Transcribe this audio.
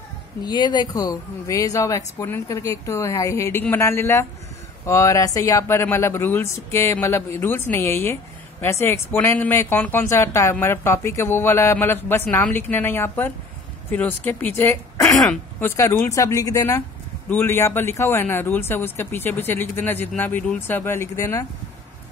ये देखो, ways of exponent करके एक तो हेडिंग बना लेला और ऐसे यहाँ पर मतलब रूल्स के, मतलब रूल्स नहीं है ये, वैसे एक्सपोनेंट में कौन कौन सा मतलब टॉपिक है वो वाला, मतलब बस नाम लिख लेना यहाँ पर। फिर उसके पीछे उसका रूल सब लिख देना। रूल यहाँ पर लिखा हुआ है ना, रूल सब उसके पीछे पीछे लिख देना, जितना भी रूल सब है लिख देना।